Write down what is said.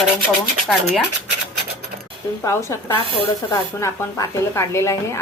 गरम करून काढूया. तुम्ही पाहू शकता, थोडंसं घासून आपण पातेलं काढलेलं आहे.